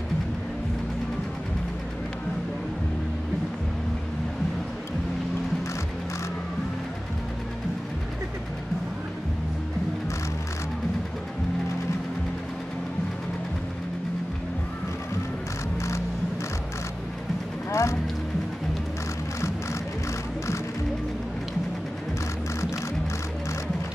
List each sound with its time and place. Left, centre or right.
17.6 s clip-clop: left